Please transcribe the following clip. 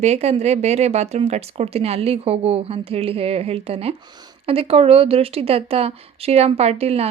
ಬೇಕಂದರೆ ಬೇರೆ ಬಾತ್ರೂಮ್ ಕಟ್ಸ್ಕೊಡ್ತೀನಿ, ಅಲ್ಲಿಗೆ ಹೋಗು ಅಂಥೇಳಿ ಹೇಳ್ತಾನೆ. ಅದಕ್ಕೆ ಅವಳು ದೃಷ್ಟಿದತ್ತ ಶ್ರೀರಾಮ್ ಪಾಟೀಲ್.